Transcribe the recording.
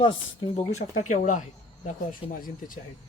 बस तुम्ही बघू शकता केवढा आहे. दाखवा अशू, माझी आणि त्याची आहे.